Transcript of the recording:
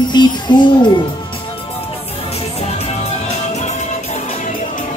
22.